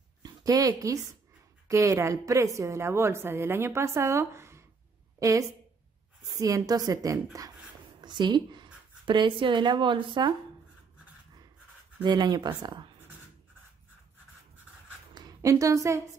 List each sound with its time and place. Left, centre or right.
0.2 s a woman's voice: right
8.0 s speech: right
12.0 s speech: right
15.1 s a woman's voice: right